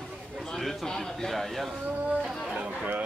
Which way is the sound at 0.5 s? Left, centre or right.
Centre.